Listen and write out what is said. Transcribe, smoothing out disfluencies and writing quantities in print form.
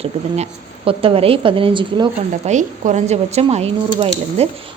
இருக்குதுங்க. கொத்தவரை 15 கிலோ கொண்ட பை குறைஞ்சபட்சம் 500 ரூபாயிலேருந்து.